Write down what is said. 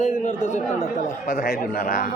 15.5తో చెప్తాను తల. 15.5.